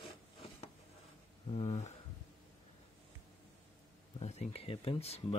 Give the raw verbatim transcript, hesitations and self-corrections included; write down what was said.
Uh, nothing happens, but.